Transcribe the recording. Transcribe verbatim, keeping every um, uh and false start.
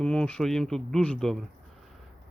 Тому що їм тут дуже добре.